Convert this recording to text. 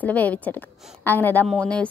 വേവിച്ചെടുക്കുക. അങ്ങനെ ഇതാ 3.